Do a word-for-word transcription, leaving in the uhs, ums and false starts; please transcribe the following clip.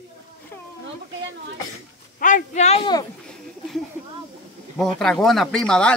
No, porque ya no hay. ¡Ay, qué hago! Vos tragona, prima, dale.